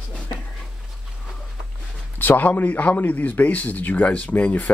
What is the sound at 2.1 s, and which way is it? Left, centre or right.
Speech, left.